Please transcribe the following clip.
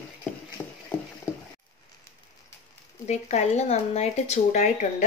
ഇത് കല്ല് നന്നായിട്ട് ചൂടായിട്ടുണ്ട്.